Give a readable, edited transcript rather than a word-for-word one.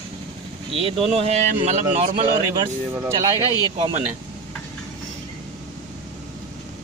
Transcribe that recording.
ये दोनों है मतलब नॉर्मल और रिवर्स चलाएगा, ये कॉमन है।